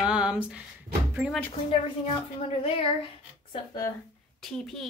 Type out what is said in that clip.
Pretty much cleaned everything out from under there, except the TP.